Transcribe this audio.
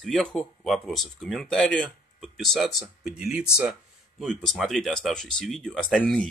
Кверху, вопросы в комментарии, подписаться, поделиться, ну и посмотреть оставшиеся видео, остальные.